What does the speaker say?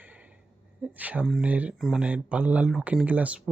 সামনের মানে পাল্লার লুকিং গ্লাস।